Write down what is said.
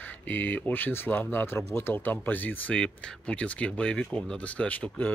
И очень славно отработал там позиции путинских боевиков. Надо сказать, что